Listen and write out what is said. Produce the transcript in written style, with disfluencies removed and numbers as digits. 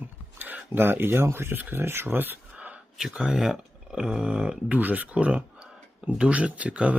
Да, і я вам хочу сказати, що вас чекає дуже скоро дуже цікаве.